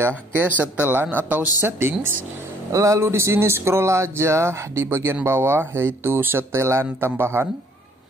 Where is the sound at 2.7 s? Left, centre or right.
Right.